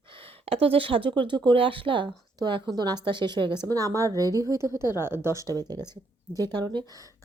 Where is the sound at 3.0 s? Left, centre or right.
Right.